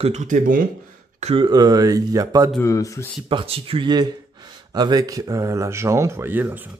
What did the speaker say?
Que tout est bon, qu'il n'y a pas de souci particulier avec la jante. Vous voyez, là, c'est un